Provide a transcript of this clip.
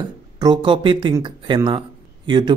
True copy think എന്ന YouTube.